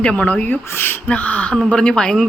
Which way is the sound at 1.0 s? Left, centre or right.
Left.